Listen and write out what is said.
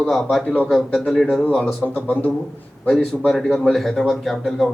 ఆ పార్టీలో ఒక పెద్ద లీడరు, వాళ్ళ సొంత బంధువు వైవి సుబ్బారెడ్డి గారు మళ్ళీ హైదరాబాద్ క్యాపిటల్గా.